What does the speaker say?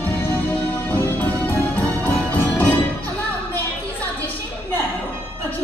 Hello, may I please audition? No, but you